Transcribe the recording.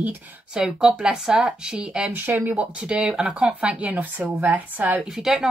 So God bless her. She showed me what to do, and I can't thank you enough, Sylvie. So if you don't know